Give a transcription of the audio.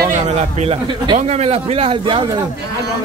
Póngame las pilas. Póngame las pilas al diablo.